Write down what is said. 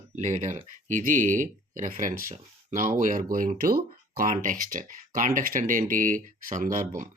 Leader. ఇది reference. Now we are going to context. Context అంటే ఏంటి? సందర్భం.